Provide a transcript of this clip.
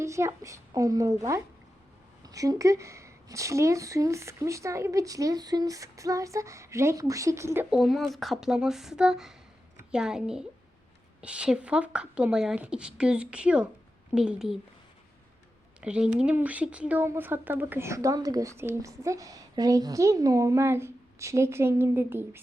Yapmış olmalılar. Çünkü çileğin suyunu sıkmışlar gibi, çileğin suyunu sıktılarsa renk bu şekilde olmaz. Kaplaması da yani şeffaf kaplama, yani iç gözüküyor bildiğin. Renginin bu şekilde olması, hatta bakın şuradan da göstereyim size. Rengi normal çilek renginde değil.